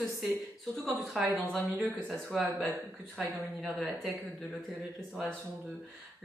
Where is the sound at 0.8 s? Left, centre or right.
Centre.